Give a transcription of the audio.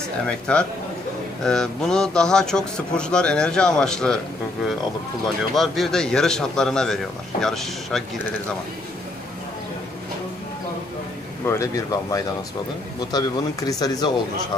Emektar. Bunu daha çok sporcular enerji amaçlı alıp kullanıyorlar. Bir de yarış hatlarına veriyorlar. Yarışa girdikleri zaman. Böyle bir bal, maydanoz balı. Bu tabi bunun kristalize olmuş hali.